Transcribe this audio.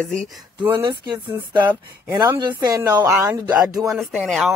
Doing the skits and stuff. And I'm just saying, no, I do understand that.